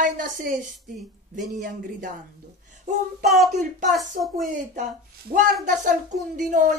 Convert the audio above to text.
Sesti, venian gridando, un poco il passo queta, guarda s'alcun di noi.